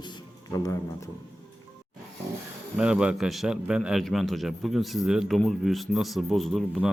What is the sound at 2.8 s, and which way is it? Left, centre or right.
A man's voice, centre.